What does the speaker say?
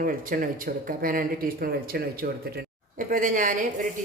വെളിച്ചെണ്ണ ഒഴിച്ച് കൊടുക്കുക. അപ്പോൾ ഞാൻ 2 ടീസ്പൂൺ വെളിച്ചെണ്ണ ഒഴിച്ച് കൊടുത്തിട്ടുണ്ട്. ഇപ്പോൾ ഇത് ഞാൻ ഒരു